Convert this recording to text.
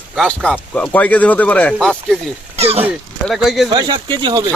ঘাস কাপ। কয় কেজি হতে পারে? 5 কেজি। কেজি। এটা কয় কেজি? 6-7 কেজি হবে।